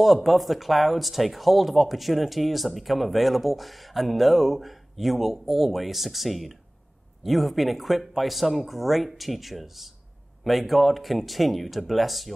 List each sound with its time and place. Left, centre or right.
0.0 s speech: centre